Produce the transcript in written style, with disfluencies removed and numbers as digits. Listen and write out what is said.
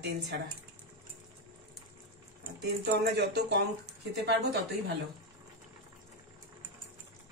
তেল ছাড়া। তেল তো আমরা যত কম খেতে পারবো ততই ভালো।